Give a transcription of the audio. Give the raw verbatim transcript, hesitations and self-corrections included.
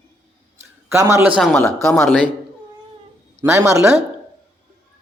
का मारलं सांग मला, का मारलंय? नाही मारलं?